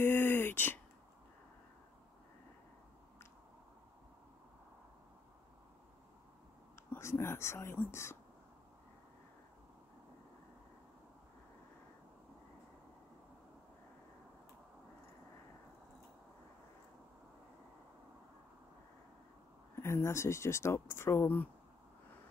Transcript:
Huge. Listen to that silence. And this is just up from